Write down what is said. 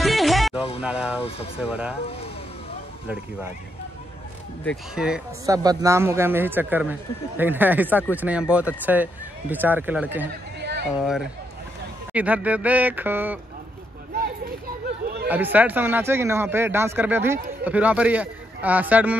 Blog बना रहा है वो सबसे बड़ा लड़की बाज है। देखिए सब बदनाम हो गए हम यही चक्कर में, लेकिन ऐसा कुछ नहीं, हम बहुत अच्छे विचार के लड़के हैं। और इधर देखो अभी सैड सॉन्ग नाचेगी ना, वहाँ पे डांस करबे अभी, तो फिर वहाँ पर ये सैड।